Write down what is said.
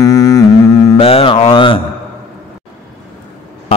Ma'ah.